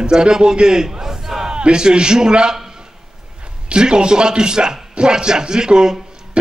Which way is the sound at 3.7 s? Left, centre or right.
Right.